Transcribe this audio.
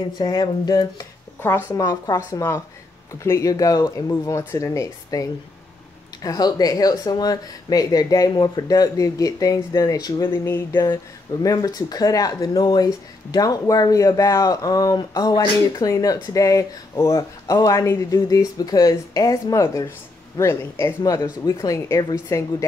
To have them done, cross them off, cross them off, complete your goal, and move on to the next thing. I hope that helps someone make their day more productive, get things done that you really need done. Remember to cut out the noise. Don't worry about, oh, I need to clean up today, or, oh, I need to do this, because as mothers, really, as mothers, we clean every single day.